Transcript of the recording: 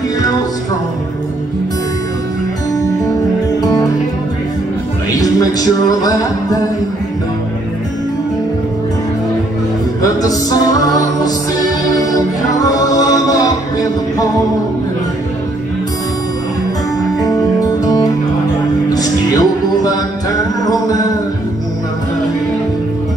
Strong. Please make sure that they know that the sun will still come up in the morning and still go back down at night.